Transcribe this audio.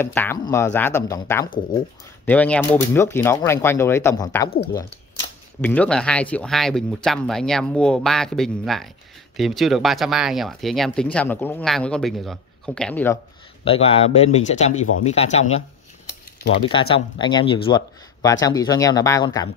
8 mà giá tầm khoảng 8 củ. Nếu anh em mua bình nước thì nó cũng loanh quanh đâu đấy tầm khoảng 8 củ rồi. Bình nước là 2,2 triệu bình 100, mà anh em mua ba cái bình lại thì chưa được 300 a anh em ạ. Thì anh em tính xem là cũng ngang với con bình này rồi, không kém gì đâu. Đây, và bên mình sẽ trang bị vỏ mica trong nhá. Vỏ mica trong, anh em nhìn ruột, và trang bị cho anh em là ba con cảm.